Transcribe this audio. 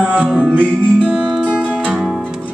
Of me.